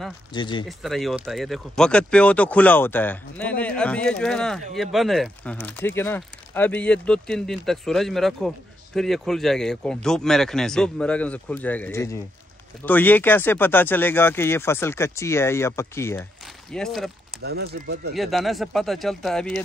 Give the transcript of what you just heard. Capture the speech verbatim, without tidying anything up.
जी जी। इस तरह ही होता है, ये देखो। वक्त पे हो तो खुला होता है। नहीं नहीं, अभी ये जो है ना ये बंद है, हाँ, हाँ। ठीक है ना। अभी ये दो तीन दिन तक सूरज में रखो, फिर ये खुल जाएगा। ये कौन धूप में रखने से, धूप में रखने से खुल जाएगा। जी जी। तो ये कैसे पता चलेगा कि ये फसल कच्ची है या पक्की है? ये इस तरह दाना से पता, ये दाने से पता चलता है। अभी ये।